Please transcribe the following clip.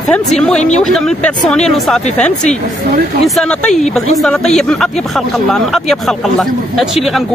فهمتي؟ المهم هي وحده من ال personnel وصافي، فهمتي؟ انسانه طيبة، انسانه طيبة، من أطيب خلق الله، من أطيب خلق الله. هادشي اللي غنقول.